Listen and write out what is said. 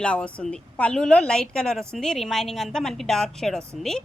ఇలా వస్తుంది. పళ్ళులో లైట్ కలర్ వస్తుంది, రిమైనింగ్ అంతా మనకి డార్క్ షేడ్ వస్తుంది.